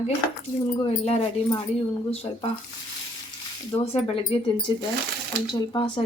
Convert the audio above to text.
ಹಾಗೆ ಇವನಿಗೂ ಎಲ್ಲ ರೆಡಿ ಮಾಡಿ, ಇವನಿಗೂ ಸ್ವಲ್ಪ ದೋಸೆ ಬೆಳಗ್ಗೆ ತಿನ್ನಿಸಿದ್ದೆ ಒಂದು ಸ್ವಲ್ಪ.